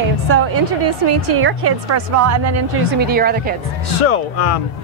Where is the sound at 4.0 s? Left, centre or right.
Left.